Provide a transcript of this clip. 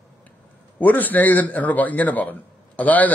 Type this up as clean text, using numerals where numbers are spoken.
ഒരു സ്നേഹിതൻ എന്നോട് ഇങ്ങനെ പറഞ്ഞു, അതായത്